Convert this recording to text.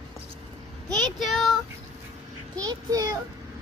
Kitu. Kitu.